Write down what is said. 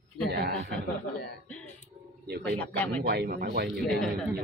Dạ. Nhiều khi một cảnh quay mà phải quay nhiều khi nhiều.